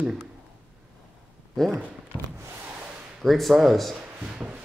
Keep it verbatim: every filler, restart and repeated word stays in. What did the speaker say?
Yeah, great size.